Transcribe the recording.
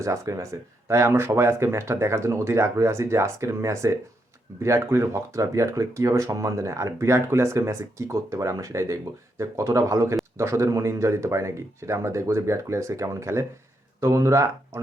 আজকের ম্যাচে। তাই আমরা সবাই আজকে ম্যাচটা দেখার জন্য অধীর আগ্রহী আছি যে আজকের ম্যাচে বিরাট কোহলির ভক্তরা বিরাট কোহলি কীভাবে সম্মান জানায় আর বিরাট কোহলি আজকের ম্যাচে কী করতে পারে, আমরা সেটাই দেখবো যে কতটা ভালো খেলে দর্শকদের মনে এনজয় দিতে পারে নাকি, সেটা আমরা দেখবো যে বিরাট কোহলি আজকে কেমন খেলে। তো বন্ধুরা।